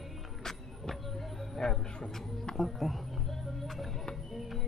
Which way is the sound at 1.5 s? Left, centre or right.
Centre.